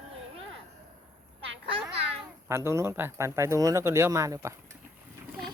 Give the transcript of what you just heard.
อยู่หน้า ปั่นข้างกลาง ปั่นตรงนู้นไป ปั่นไปตรงนู้นแล้วก็เลี้ยวมาเดี๋ยวไป